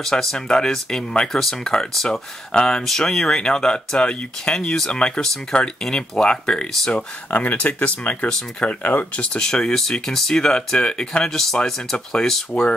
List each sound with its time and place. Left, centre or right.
0.0 s speech: centre